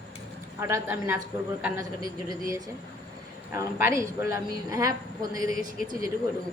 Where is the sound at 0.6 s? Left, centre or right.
Centre.